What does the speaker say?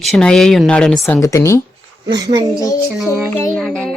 నిరీక్షణయ్యి ఉన్నాడను సంగతిని. మహిమ నిరీక్షణ.